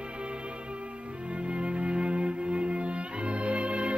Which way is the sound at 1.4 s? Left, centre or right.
Right.